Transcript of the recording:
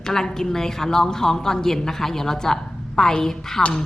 กำลังกินเลยค่ะ รองท้องตอนเย็นนะคะ เดี๋ยวเราจะไปทำ